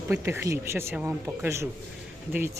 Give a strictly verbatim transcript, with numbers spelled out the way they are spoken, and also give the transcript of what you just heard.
Купити хліб. Зараз я вам покажу. Дивіться.